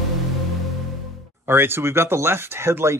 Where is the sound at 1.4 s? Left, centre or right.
Right.